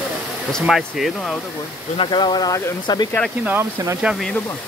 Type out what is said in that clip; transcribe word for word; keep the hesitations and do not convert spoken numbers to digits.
Se fosse mais cedo, não é outra coisa. Eu naquela hora lá, eu não sabia que era aqui não, senão eu tinha vindo, pô.